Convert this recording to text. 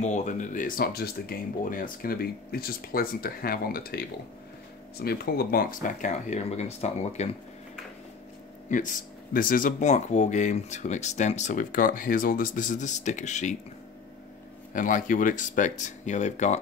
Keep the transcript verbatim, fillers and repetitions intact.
More than it is. It's not just a game board, you know, it's gonna be, it's just pleasant to have on the table. So let me pull the box back out here and we're gonna start looking. It's, this is a block war game to an extent, so we've got, here's all this, this is the sticker sheet. And like you would expect, you know, they've got